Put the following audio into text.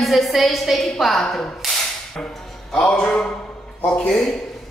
16, take 4. Áudio. Ok.